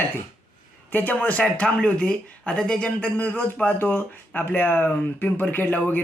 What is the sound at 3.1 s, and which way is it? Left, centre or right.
Speech, left.